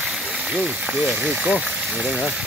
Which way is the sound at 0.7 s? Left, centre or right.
Centre.